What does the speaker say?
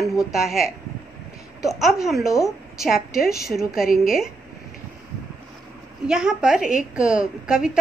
होता है। तो अब हम लोग चैप्टर शुरू करेंगे। यहाँ पर एक कविता।